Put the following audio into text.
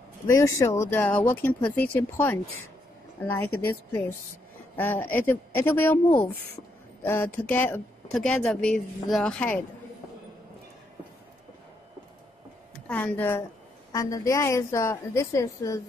Will show the working position point, like this place. It will move together with the head. And there is this is.